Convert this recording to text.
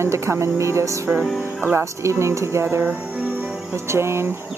To come and meet us for a last evening together with Jane.